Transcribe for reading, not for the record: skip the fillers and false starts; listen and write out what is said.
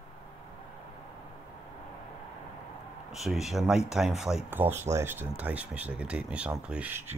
So you see, a nighttime flight costs less to entice me so they can take me someplace stupid.